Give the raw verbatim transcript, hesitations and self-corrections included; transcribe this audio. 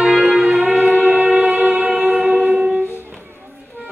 (no speech)